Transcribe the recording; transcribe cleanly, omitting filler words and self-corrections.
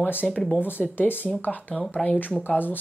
É sempre bom você ter sim o cartão para, em último caso,